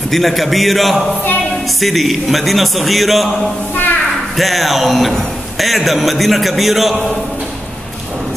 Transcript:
مدينة كبيرة city، مدينة صغيرة town. آدم، مدينة كبيرة.